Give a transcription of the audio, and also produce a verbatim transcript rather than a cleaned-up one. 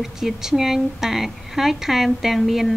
សជាតិឆ្ងាញ់តែហើយថែមទាំងមាន។